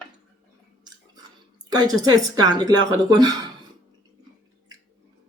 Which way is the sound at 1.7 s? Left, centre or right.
Centre.